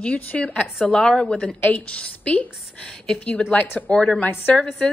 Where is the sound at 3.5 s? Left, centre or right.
Left.